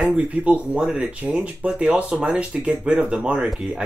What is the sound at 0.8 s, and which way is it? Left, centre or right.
Speech, centre.